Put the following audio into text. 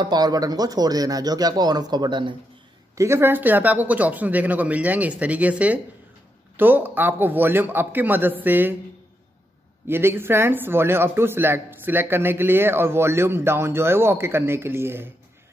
Power button को छोड़ देना है, जो कि आपका ऑन ऑफ का बटन है। ठीक है फ्रेंड्स, तो यहाँ पे आपको कुछ ऑप्शन देखने को मिल जाएंगे इस तरीके से। तो आपको वॉल्यूम अप की मदद से, ये देखिए friends, volume up to select करने के लिए और वॉल्यूम डाउन जो है वो ओके करने के लिए है।